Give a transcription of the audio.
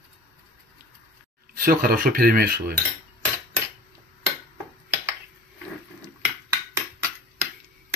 Все хорошо перемешиваем.